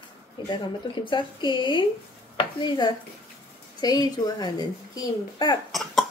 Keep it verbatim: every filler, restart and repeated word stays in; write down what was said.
여기다가 엄마 또 김 싸줄게. 슬레이가 제일 좋아하는 김밥.